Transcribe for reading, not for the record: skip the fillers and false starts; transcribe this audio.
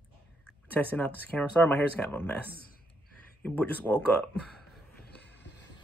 Testing out this camera. Sorry, my hair's kind of a mess. Your boy just woke up.